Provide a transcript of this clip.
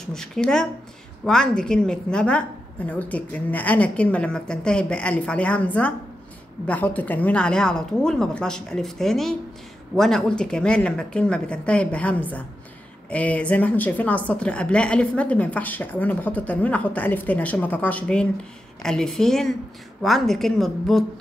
مشكلة. وعندي كلمة نبأ، أنا قلت إن أنا الكلمة لما بتنتهي بألف عليها همزة بحط تنوين عليها على طول، ما بطلعش بألف تاني. وأنا قلت كمان لما الكلمة بتنتهي بهمزة زي ما إحنا شايفين على السطر قبلها ألف مد، ما ينفعش وأنا بحط التنوين أحط ألف تاني عشان ما تقعش بين ألفين. وعندي كلمة بطء.